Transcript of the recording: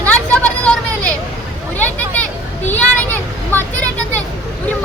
Bernard Shah പറഞ്ഞത് ഓർമ്മയില്ലേ? ഒരറ്റത്ത് തീയാണെങ്കിൽ മറ്റൊരറ്റത്ത് ഒരു